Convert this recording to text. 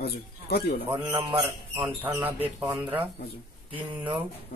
हजुर, कति होला? Phone number 9815 39।